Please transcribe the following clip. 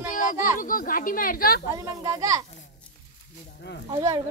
गोरुको घाँटीमा हेर्छ। हजुरमान काका, हजुरहरूको।